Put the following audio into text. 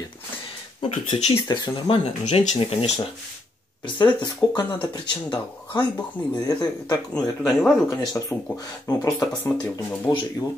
Ну, тут все чисто, все нормально. Но женщины, конечно, представляете, сколько надо причандал. Хай бог милый. Это так, ну, я туда не лазил, конечно, в сумку, но просто посмотрел. Думаю, боже, и вот.